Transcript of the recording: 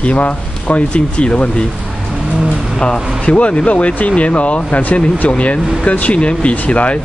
题吗？关于经济的问题。啊，请问你认为今年哦，2009年跟去年比起来，